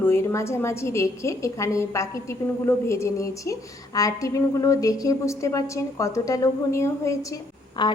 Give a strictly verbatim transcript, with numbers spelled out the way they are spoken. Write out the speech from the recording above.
লোয়ের মাঝামাঝি রেখে এখানে বাকি টিফিনগুলো ভেজে নিয়েছি। আর টিফিনগুলো দেখে বুঝতে পারছেন কতটা লোভনীয় হয়েছে। আর।